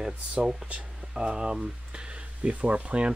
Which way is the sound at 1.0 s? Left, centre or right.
Right.